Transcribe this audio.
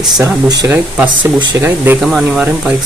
ඉස්සරහ බුෂ් එකයි පස්සේ බුෂ් එකයි දෙකම අනිවාර්යෙන් පරීක්ෂා.